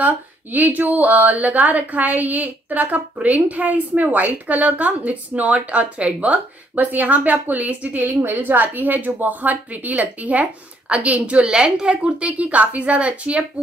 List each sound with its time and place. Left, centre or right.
0.0 s speech: right
8.1 s speech: right
11.4 s a woman's voice: centre